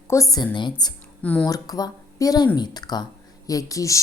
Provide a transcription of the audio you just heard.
Косинець, морква, пірамідка, які.